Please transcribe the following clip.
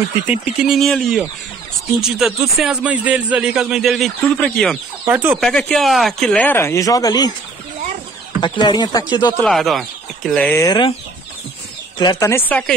E tem pequenininho ali, ó. Os pintinhos tá tudo sem as mães deles ali, que as mães deles vêm tudo pra aqui, ó. Arthur, pega aqui a quilera e joga ali. A quilerinha tá aqui do outro lado, ó. A quilera. A quilera tá nesse saco aí.